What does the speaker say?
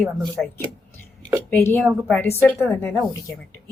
വന്നത് കഴിക്കും. എലിയെ നമുക്ക് പരിസരത്ത് തന്നെ ഓടിക്കാൻ പറ്റും.